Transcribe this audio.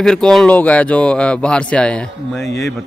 फिर कौन लोग हैं जो बाहर से आए हैं? मैं ये।